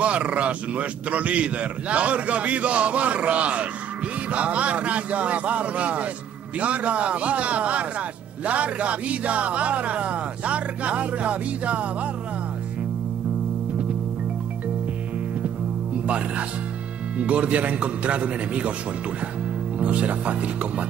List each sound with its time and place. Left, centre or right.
0.0 s a man's voice: right
17.2 s a man's voice: right
19.8 s a man's voice: right